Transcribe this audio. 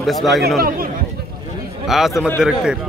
Bés baa ngi noonu. Ah, sama directeur.